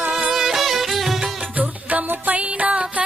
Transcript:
దుర్గము పైన.